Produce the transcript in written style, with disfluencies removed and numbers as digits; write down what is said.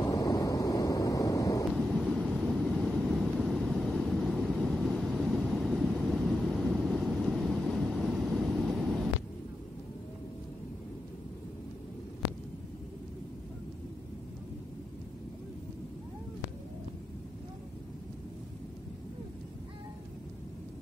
(no speech)